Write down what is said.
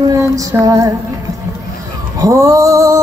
Inside. Oh.